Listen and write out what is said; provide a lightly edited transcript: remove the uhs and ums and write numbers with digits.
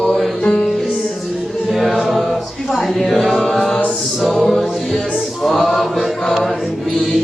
Дієз, ля, Співай. Ля, соль, дієз, фа, бекар, мі.